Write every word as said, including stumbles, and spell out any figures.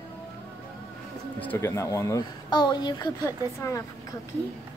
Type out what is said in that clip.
You still getting that one, Luke? Oh, you could put this on a cookie.